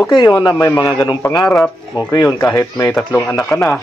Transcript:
Okay yun na may mga ganong pangarap. Okay yun kahit may tatlong anak ka na.